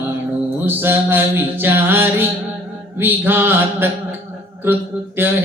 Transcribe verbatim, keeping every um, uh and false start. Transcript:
माणूस अविचारी विघातक कृत्य.